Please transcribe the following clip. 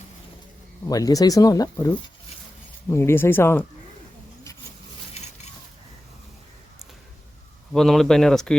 വലിയ സൈസൊന്നുമല്ല, ഒരു മീഡിയം സൈസാണ്. അപ്പോൾ നമ്മളിപ്പോൾ അതിനെ റെസ്ക്യൂ.